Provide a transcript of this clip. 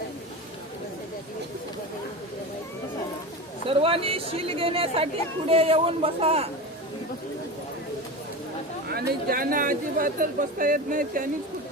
सर्वांनी शील घेण्यासाठी पुढे येऊन बसा आणि ज्यांना अजिबातच बसता येत नाही त्यांनीच.